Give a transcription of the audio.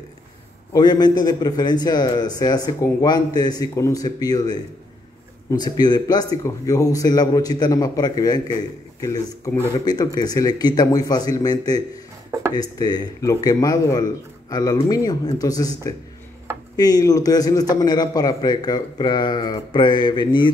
Obviamente de preferencia se hace con guantes y con un cepillo de plástico. Yo usé la brochita nada más para que vean que les, como les repito, que se le quita muy fácilmente lo quemado al aluminio. Entonces, y lo estoy haciendo de esta manera para prevenir.